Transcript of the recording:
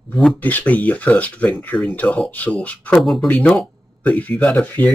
Would this be your first venture into hot sauce? Probably not, but if you've had a few,